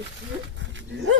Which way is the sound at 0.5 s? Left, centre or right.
Right.